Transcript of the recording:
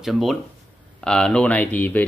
1.4. Lô này thì về.